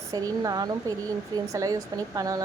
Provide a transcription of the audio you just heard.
சரி, நானும் பெரிய இன்க்ரீடியன்ஸ் எல்லாம் யூஸ் பண்ணி பண்ணலாம்.